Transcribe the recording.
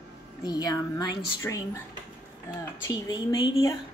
The mainstream TV media.